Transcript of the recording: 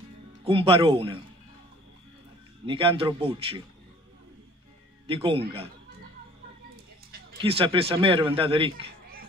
Cumparone, Nicandro Bucci, di Conca. Chi sa presa me era diventato ricco.